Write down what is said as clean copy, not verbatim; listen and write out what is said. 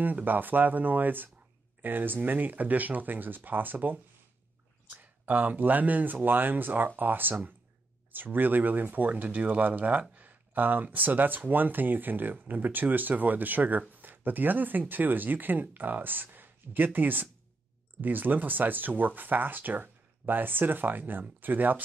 The bioflavonoids, and as many additional things as possible. Lemons, limes are awesome. It's really, really important to do a lot of that. So that's one thing you can do. Number two is to avoid the sugar. But the other thing too is you can get these lymphocytes to work faster by acidifying them through the apple